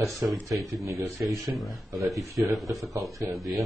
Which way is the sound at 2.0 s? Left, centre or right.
Right.